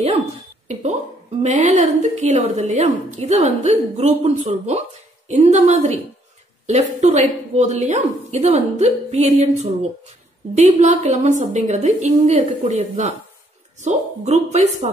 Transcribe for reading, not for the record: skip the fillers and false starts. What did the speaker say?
இல்லையா? இப்போ மேல இருந்து கீழே வருது இல்லையா, இதை வந்து குரூப்னு சொல்வோம். இந்த மாதிரி left to right போகுது இல்லையா, இதை வந்து பீரியட்னு சொல்வோம். D black elements அப்படிங்கிறது இங்க இருக்கக்கூடியது தான். So group wise.